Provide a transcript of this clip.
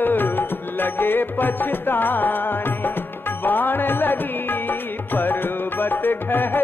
लगे पछताने, बाण लगी पर्वत।